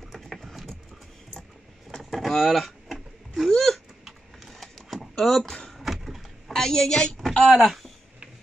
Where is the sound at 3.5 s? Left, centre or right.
Centre.